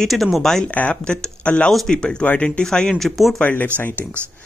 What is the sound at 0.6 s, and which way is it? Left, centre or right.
Speech, left.